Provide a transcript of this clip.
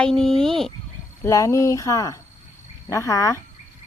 นี้ และนี่ค่ะ นะคะ